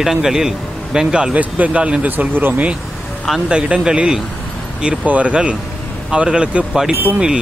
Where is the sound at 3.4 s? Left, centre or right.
Right.